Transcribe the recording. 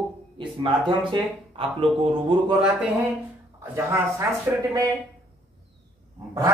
इस माध्यम से आप लोग को रूबरू कराते हैं, जहां संस्कृत में।